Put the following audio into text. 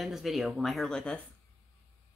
In this video, will my hair look like this?